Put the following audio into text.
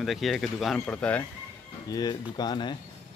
देखिए एक दुकान पड़ता है, ये दुकान है।